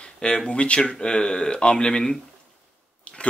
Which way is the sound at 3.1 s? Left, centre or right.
Left.